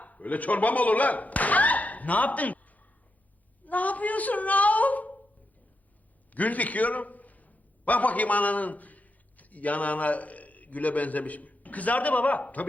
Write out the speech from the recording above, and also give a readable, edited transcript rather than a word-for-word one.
Öyle çorba mı olur lan? Ne yaptın? Ne yapıyorsun Rauf? Gül dikiyorum. Bak bakayım ananın yanağına güle benzemiş mi? Kızardı baba. Tabii.